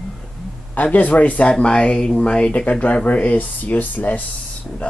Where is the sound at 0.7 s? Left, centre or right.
Left.